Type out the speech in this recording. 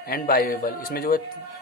And bilevel. इसमें जो है।